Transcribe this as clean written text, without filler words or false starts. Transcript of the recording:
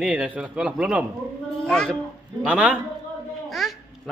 Ini dari sekolah belum, Om? Iya. Nama? Hah?